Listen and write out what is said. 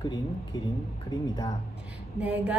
그린 기린 그림이다. 내가.